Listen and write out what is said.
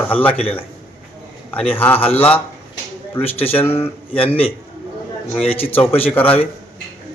हल्ला केलेला आहे आणि हा हल्ला पोलीस स्टेशन यांनी याची चौकशी करावी.